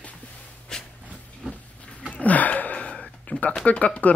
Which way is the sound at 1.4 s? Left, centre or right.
Right.